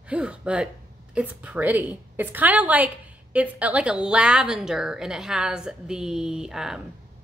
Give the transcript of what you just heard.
Whew, but it's pretty. It's kind of like, it's like a lavender, and it has the